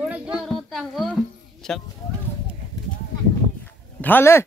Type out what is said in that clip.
चल। ढाले।